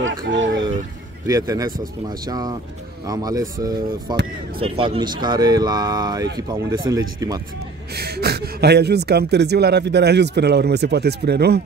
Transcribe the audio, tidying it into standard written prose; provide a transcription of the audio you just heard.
Joc prietenesc, să spun așa, am ales să fac mișcare la echipa unde sunt legitimat. Ai ajuns cam târziu la Rapid, dar ai ajuns până la urmă, se poate spune, nu?